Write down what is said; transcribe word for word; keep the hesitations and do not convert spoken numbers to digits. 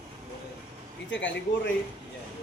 इथे खाली गोर आहे.